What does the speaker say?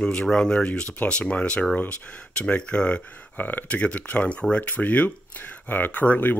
Moves around there. Use the plus and minus arrows to get the time correct for you. Currently,